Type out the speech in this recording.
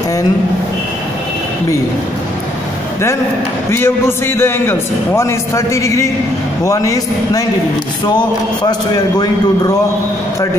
N B. Then we have to see the angles. One is 30 degree, one is 90 degree. So first we are going to draw 30.